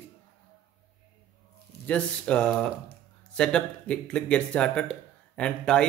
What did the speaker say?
Just set up, click get started and type.